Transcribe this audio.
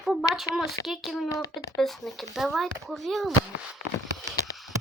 Побачимо, скільки у нього підписників. Давай провіримо.